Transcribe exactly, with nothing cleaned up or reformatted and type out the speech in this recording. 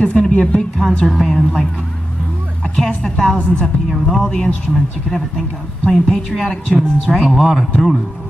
There's going to be a big concert band, like a cast of thousands up here with all the instruments you could ever think of, playing patriotic tunes, right? That's a lot of tuning.